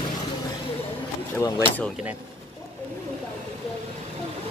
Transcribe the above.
Để quay sườn cho anh em.